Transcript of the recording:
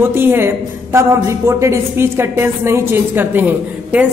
होती है तब हम रिपोर्टेड स्पीच का टेंस नहीं चेंज करते हैं। टेंस।